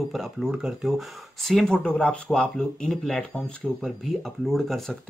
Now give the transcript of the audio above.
ऊपर अपलोड करते हो, सेम फोटोग्राफ्स को आप लोग इन प्लेटफॉर्म्स के ऊपर भी अपलोड कर सकते।